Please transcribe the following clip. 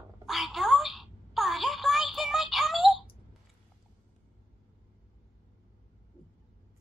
Are those butterflies in my tummy?